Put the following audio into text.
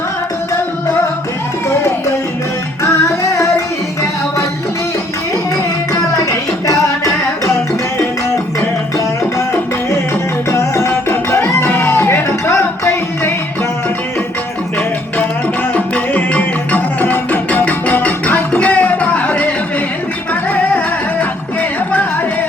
ஆடுதல்லோ. நாகரிக வள்ளியின் அழகை காண. அங்கே பாரு வேள்வி மலை, அங்கே பாரு.